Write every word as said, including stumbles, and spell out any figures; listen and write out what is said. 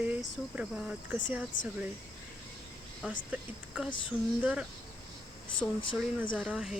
सुप्रभात, कसे आहात सगळे? आज तर इतका सुंदर सोनसळी नजारा आहे.